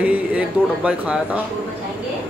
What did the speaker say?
ही एक दो डब्बा ही खाया था।